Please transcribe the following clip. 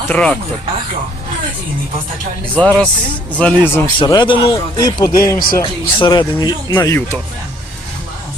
Трактор. Агро. Надійний постачальник. Зараз заліземо всередину і подивимося всередині на Юто.